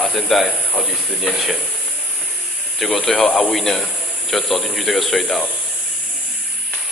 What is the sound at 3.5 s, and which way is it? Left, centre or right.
A man's voice, centre.